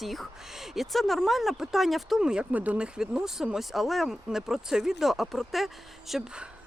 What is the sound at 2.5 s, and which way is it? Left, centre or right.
Speech, right.